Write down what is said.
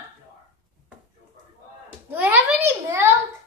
Do we have any milk?